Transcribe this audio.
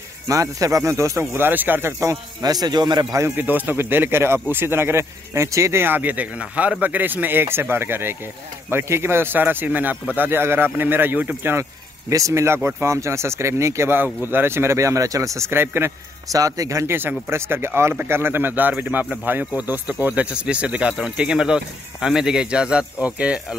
मैं तो सिर्फ अपने दोस्तों को गुजारिश कर सकता हूँ, वैसे जो मेरे भाइयों की दोस्तों को दिल करे आप उसी तरह करें, लेकिन चीज़ें आप ये देख लेना, हर बकरे इसमें एक से बढ़कर एक है। बाकी ठीक है, मैं सारा सीन मैंने आपको बता दिया। अगर आपने मेरा यूट्यूब चैनल बिस्मिल्लाह goat farm channel subscribe नहीं किया, गुजारिश है मेरे भैया मेरा चैनल सब्सक्राइब करें, साथ ही घंटे से प्रेस करके ऑल पे कर लें, तो मैं दार वीडियो में अपने भाइयों को दोस्तों को दिलचस्पी से दिखाता हूँ। ठीक है मेरे दोस्त, हमें दीजिए इजाज़त, ओके।